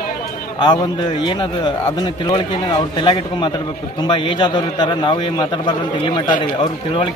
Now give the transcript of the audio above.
ಆ ಒಂದು ಏನದು ಅದನ್ನು ತಿಳುವಳಿಕೆನ ಅವ್ರ ತಲೆಯಾಗಿಟ್ಕೊಂಡು ಮಾತಾಡಬೇಕು. ತುಂಬ ಏಜ್ ಆದವ್ರು ಇರ್ತಾರೆ, ನಾವು ಏನು ಮಾತಾಡಬಾರ್ದು ಅಂತ ಇಲ್ಲಿ ಮಟ್ಟ ಅದೇವಿ. ಅವ್ರ ತಿಳುವಳಿಕೆ.